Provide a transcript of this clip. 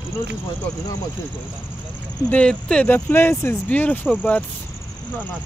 You know this my talk, you know how much it costs? The place is beautiful, but No,